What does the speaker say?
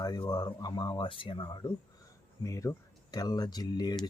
ఆదివారం అమావాస్య నాడు మీరు తెల్ల జిల్లేడు.